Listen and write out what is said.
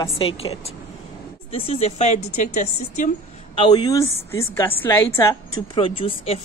Circuit. This is a fire detector system. I will use this gaslighter to produce a